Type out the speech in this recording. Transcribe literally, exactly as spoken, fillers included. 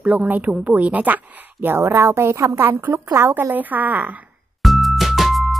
ลงในถุงปุ๋ยนะจ๊ะ เดี๋ยวเราไปทำการคลุกเคล้ากันเลยค่ะ